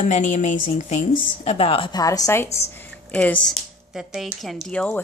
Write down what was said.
Many amazing things about hepatocytes is that they can deal with